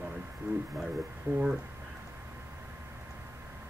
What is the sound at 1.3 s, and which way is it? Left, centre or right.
Speech, right.